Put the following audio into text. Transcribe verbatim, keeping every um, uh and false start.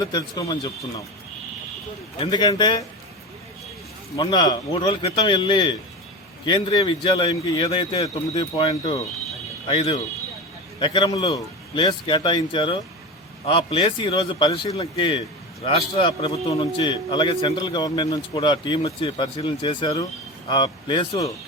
తెలుసుకోమని చెప్తున్నాం. ఎందుకంటే మొన్న మూడు రోజుల క్రితం వెళ్ళి కేంద్రీయ విద్యాలయంకి ఏదైతే తొమ్మిది పాయింట్ ఐదు ఎకరములు ప్లేస్ కేటాయించారో, ఆ ప్లేస్ ఈరోజు పరిశీలనకి రాష్ట్ర ప్రభుత్వం నుంచి, అలాగే సెంట్రల్ గవర్నమెంట్ నుంచి కూడా టీం వచ్చి పరిశీలన చేశారు. ఆ ప్లేసు.